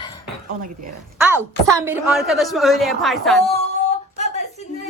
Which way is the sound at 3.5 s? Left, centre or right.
Centre.